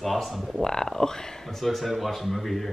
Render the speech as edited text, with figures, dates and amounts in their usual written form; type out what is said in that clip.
Awesome. Wow. I'm so excited to watch a movie here.